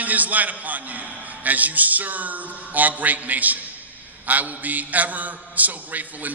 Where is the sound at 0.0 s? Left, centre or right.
Right.